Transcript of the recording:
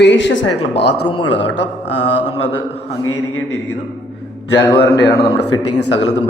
Spacious ആയിട്ടുള്ള ബാത്റൂമുകളാണ് കേട്ടോ. നമ്മളത് അംഗീകരിക്കേണ്ടിയിരിക്കുന്നു. ജാഗ്വാറിന്റെയാണ് നമ്മുടെ ഫിറ്റിങ് സകലതും.